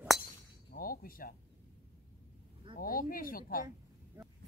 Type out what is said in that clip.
오, good shot. 오, 피니시 좋다.